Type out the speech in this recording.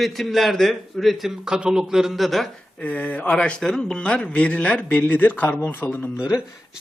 Üretimlerde, üretim kataloglarında da araçların bunlar veriler bellidir. Karbon salınımları.